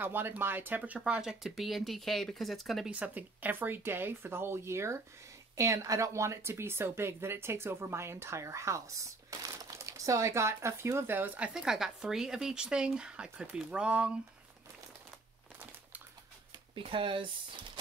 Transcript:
I wanted my temperature project to be in DK because it's going to be something every day for the whole year. And I don't want it to be so big that it takes over my entire house. So I got a few of those. I think I got 3 of each thing. I could be wrong because